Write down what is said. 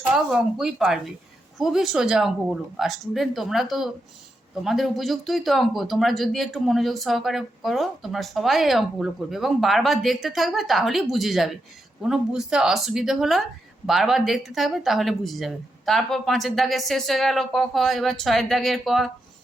সব অঙ্কই পারবে, খুবই সোজা অঙ্কগুলো। আর স্টুডেন্ট তোমরা তো তোমাদের উপযুক্তই তো অঙ্ক, তোমরা যদি একটু মনোযোগ সহকারে করো তোমরা সবাই এই অঙ্কগুলো করবে এবং বারবার দেখতে থাকবে, তাহলেই বুঝে যাবে। কোনো বুঝতে অসুবিধে হলে বারবার দেখতে থাকবে, তাহলে বুঝে যাবে। তারপর পাঁচের দাগের শেষ হয়ে গেল ক খ, এবার ছয়ের দাগের ক।